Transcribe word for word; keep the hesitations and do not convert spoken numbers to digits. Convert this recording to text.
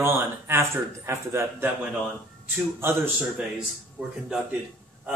On, after, after that, that went on, two other surveys were conducted.